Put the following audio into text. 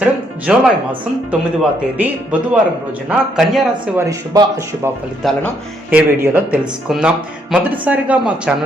July మాసం 9వ తేదీ బుధవారం రోజున కన్యారాశి వారి శుభ అశుభ ఫలితాలను ఈ వీడియోలో తెలుసుకుందాం. మొదటిసారిగా మా ఛానల్